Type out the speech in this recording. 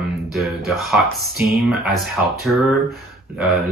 The hot steam has helped her.